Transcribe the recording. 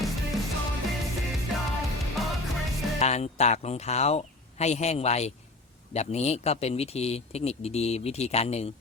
การตากรองเท้าให้แห้งไว แบบนี้ก็เป็นวิธีเทคนิคดีๆ วิธีการหนึ่ง